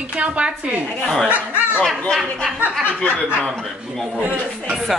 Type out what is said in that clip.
Count by two. All right. Oh, go ahead. Put yours at the bottom there. We're gonna roll.